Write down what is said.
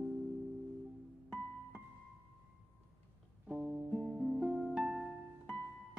(no speech)